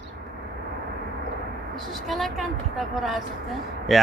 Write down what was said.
Εσείς καλά κάνετε και τα αγοράζετε.